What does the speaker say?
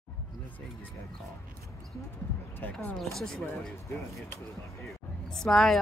Did I say you just got a call? Or a text. Oh, it's just Liv. Smile.